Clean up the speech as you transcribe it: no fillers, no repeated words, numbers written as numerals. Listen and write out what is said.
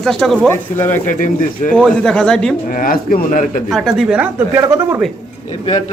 চেষ্টা করবো। দেখছিলাম একটা ডিম দিছে। ওই যে দেখা যায় ডিম। হ্যাঁ, আজকে মনে হয় আরেকটা দিবে। আরেকটা দিবে না? তো পেয়ারা কত পড়বে? এই পেয়ারটা।